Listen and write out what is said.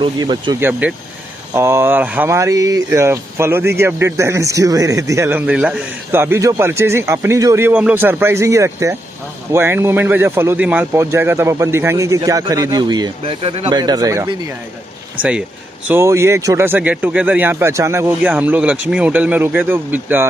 की बच्चों की अपडेट और हमारी फलोदी की अपडेट तो MSQ में रहती है अल्हम्दुलिल्लाह। तो अभी जो परचेजिंग अपनी जो हो रही है वो हम लोग सरप्राइजिंग ही रखते हैं। वो एंड मोमेंट में जब फलोदी माल पहुंच जाएगा तब अपन दिखाएंगे कि क्या खरीदी हुई है, बेटर रहेगा। नहीं आएगा। सही है। सो ये एक छोटा सा गेट टुगेदर यहाँ पे अचानक हो गया। हम लोग लक्ष्मी होटल में रुके तो।